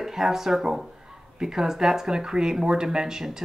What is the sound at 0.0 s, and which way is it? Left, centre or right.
Speech, centre.